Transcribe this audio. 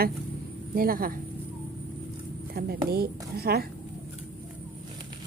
นี่แหละค่ะ ทำแบบนี้นะคะ